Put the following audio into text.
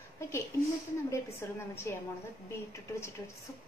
okay, ഇന്നത്തെ നമ്മുടെ episode നമ്മൾ ചെയ്യാൻ പോണത് ബീട്രൂട്ട് വെച്ചിട്ടൊരു